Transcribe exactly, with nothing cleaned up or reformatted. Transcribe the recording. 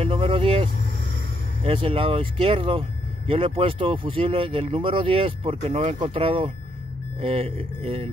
El número diez es el lado izquierdo. Yo le he puesto fusible del número diez porque no he encontrado eh, el,